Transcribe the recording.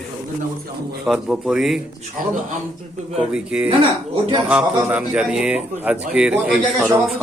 সর্বোপরি কবিকে মহাপ্রণাম জানিয়ে আজকের এই স্মরণ।